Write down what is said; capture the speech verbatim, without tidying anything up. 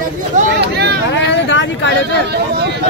अरे दादी काटे।